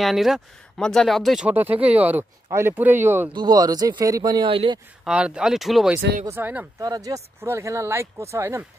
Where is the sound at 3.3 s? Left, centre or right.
Right.